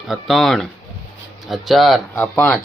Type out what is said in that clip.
આ ત્રણ, આ ચાર, આ પાંચ.